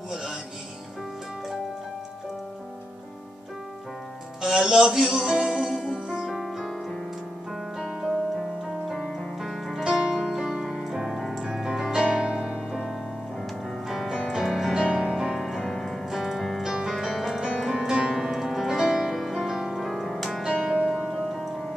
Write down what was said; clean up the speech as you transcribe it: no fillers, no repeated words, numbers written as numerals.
What I mean. I love you.